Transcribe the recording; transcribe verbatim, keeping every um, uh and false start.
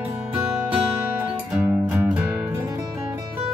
(no speech)